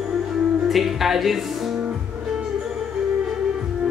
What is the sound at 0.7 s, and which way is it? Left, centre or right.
Speech, centre.